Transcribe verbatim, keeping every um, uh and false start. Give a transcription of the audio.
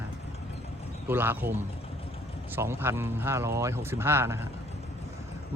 ตุลาคม สองพันห้าร้อยหกสิบห้า นะฮะ